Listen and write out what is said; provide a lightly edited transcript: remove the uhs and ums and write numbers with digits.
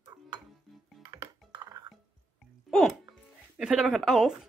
Oh, mir fällt aber gerade auf,